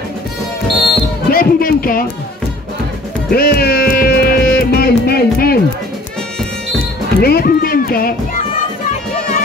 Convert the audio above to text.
3 pour Bonka. Eh, mai, mai, mai. 3 pour Bonka.